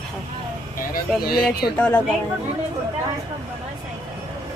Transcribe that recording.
तो अभी मेरा छोटा वाला करा है।